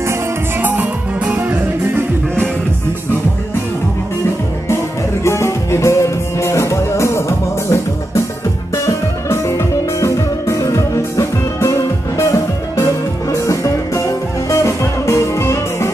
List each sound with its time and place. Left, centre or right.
0.6 s music: right
5.2 s music: left